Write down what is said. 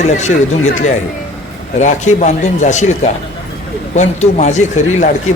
लक्ष वेधून घेतले आहे. राखी बांधून जाशील का, पण तू माझी खरी लाडकी.